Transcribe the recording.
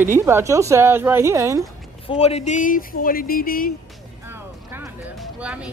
These about your size right here, ain't it? 40D, 40DD. Oh, kinda. Well, I mean,